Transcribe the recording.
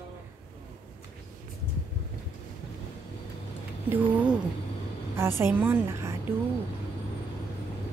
ดู ปลาไซมอนนะคะดู